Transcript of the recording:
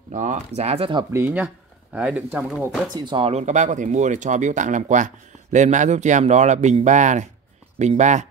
Đó, giá rất hợp lý nhá. Đấy, đựng trong một cái hộp rất xịn sò luôn, các bác có thể mua để cho biếu tặng làm quà. Lên mã giúp cho em đó là bình 3 này. Bình 3.